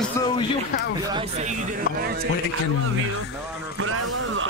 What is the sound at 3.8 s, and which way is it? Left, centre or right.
Speech, right.